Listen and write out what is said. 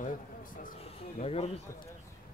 Нагарби се.